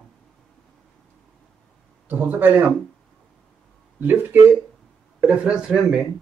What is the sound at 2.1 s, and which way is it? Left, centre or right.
Speech, right.